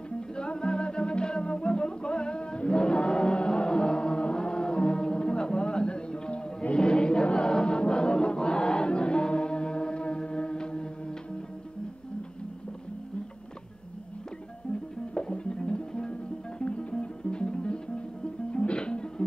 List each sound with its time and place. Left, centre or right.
0.4 s music: left
6.7 s a sound: left
7.2 s choir: left
14.7 s music: left